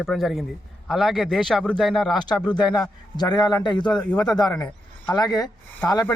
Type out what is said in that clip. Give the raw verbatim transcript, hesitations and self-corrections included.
చెప్పడం జరిగింది. అలాగే దేశ అభివృద్ధి అయినా రాష్ట్ర అభివృద్ధి అయినా జరగాలంటే యువత యువత ద్వారానే. అలాగే తాళ్లపేట.